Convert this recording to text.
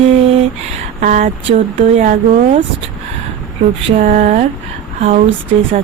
আজ 14ই August রূপসার house dress.